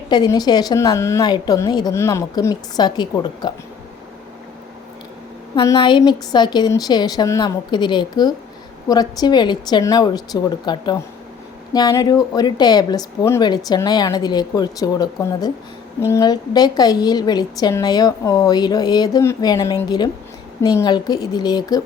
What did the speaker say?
ഇട്ടതിന് ശേഷം നന്നായിട്ടൊന്ന് ഇതൊന്ന് നമുക്ക് മിക്സാക്കി കൊടുക്കാം. നന്നായി മിക്സാക്കിയതിന് ശേഷം നമുക്കിതിലേക്ക് കുറച്ച് വെളിച്ചെണ്ണ ഒഴിച്ചു കൊടുക്കാം കേട്ടോ. ഞാനൊരു ടേബിൾ സ്പൂൺ വെളിച്ചെണ്ണയാണ് ഇതിലേക്ക് ഒഴിച്ചു കൊടുക്കുന്നത്. നിങ്ങളുടെ കയ്യിൽ വെളിച്ചെണ്ണയോ ഓയിലോ ഏതും വേണമെങ്കിലും നിങ്ങൾക്ക് ഇതിലേക്ക്.